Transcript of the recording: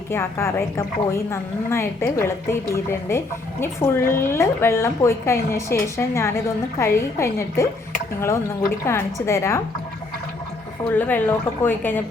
ആ കറയൊക്കെ പോയി നന്നായിട്ട് വെളുത്ത് കിട്ടിയിട്ടുണ്ട്. ഇനി ഫുള്ള് വെള്ളം പോയി കഴിഞ്ഞ ശേഷം ഞാനിതൊന്ന് കഴുകി കഴിഞ്ഞിട്ട് നിങ്ങളൊന്നും കൂടി കാണിച്ചു തരാം. ഫുള്ള് വെള്ളമൊക്കെ പോയി കഴിഞ്ഞപ്പോൾ.